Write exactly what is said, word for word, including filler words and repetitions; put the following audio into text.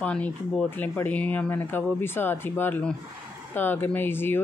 पानी की बोतलें पड़ी हुई हैं, मैंने कहा वो भी साथ ही भर लूँ ताकि मैं इज़ी हो।